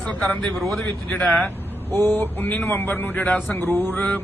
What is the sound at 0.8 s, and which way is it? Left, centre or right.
Speech, left.